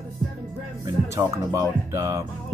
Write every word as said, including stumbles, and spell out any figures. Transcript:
Been talking about uh,